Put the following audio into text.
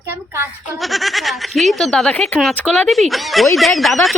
আমি কাঁচকলা। কি, তোর দাদাকে কাঁচকলা দিবি? ওই দেখ দাদা।